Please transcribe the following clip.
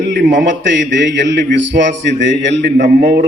ಎಲ್ಲಿ ಮಮತೆ ಇದೆ, ಎಲ್ಲಿ ವಿಶ್ವಾಸ ಇದೆ, ಎಲ್ಲಿ ನಮ್ಮವರು.